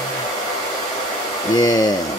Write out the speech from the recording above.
예.